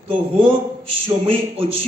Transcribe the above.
Того, що ми очікуємо.